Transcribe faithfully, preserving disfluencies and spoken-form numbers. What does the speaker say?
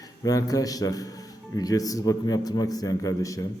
Ve arkadaşlar, ücretsiz bakım yaptırmak isteyen kardeşlerim.